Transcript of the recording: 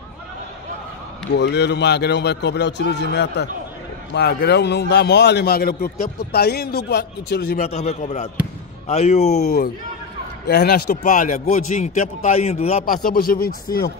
Goleiro Magrão vai cobrar o tiro de meta. Magrão não dá mole, Magrão, porque o tempo tá indo, o tiro de meta vai cobrado. Aí o Ernesto Palha, Godinho, tempo tá indo, já passamos de 25.